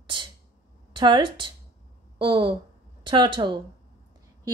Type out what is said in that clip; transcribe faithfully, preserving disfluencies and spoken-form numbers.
T, turt, L, turtle.